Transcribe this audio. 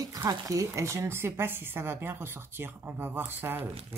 Craqué et je ne sais pas si ça va bien ressortir. On va voir ça.